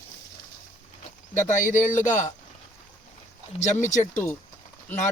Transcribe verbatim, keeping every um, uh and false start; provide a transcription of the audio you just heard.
గత ఐదేళ్లుగా జమ్మి చెట్టు.